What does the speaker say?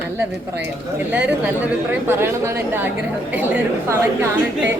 നല്ല അഭിപ്രായം, എല്ലാവരും നല്ല അഭിപ്രായം പറയണമെന്നാണ് എന്റെ ആഗ്രഹം. എല്ലാവരും പടം കാണട്ടെ.